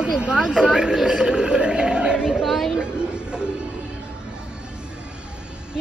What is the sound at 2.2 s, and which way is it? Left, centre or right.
Chatter, centre.